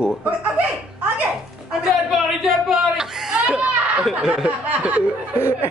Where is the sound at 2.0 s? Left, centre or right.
Centre.